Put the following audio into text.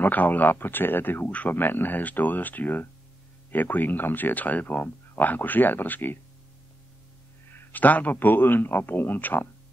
Var kravlet op på taget af det hus, hvor manden havde stået og styret. Her kunne ingen komme til at træde på ham, og han kunne se alt, hvad der skete. Snart var båden og broen tom.